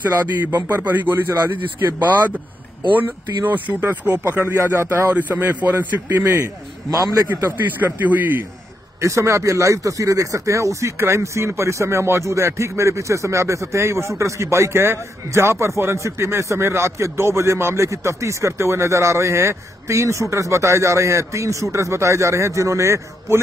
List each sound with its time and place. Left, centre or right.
0.0 s speech: right
3.8 s speech: right
6.9 s a man's voice: right
7.3 s speech: right
9.0 s speech: right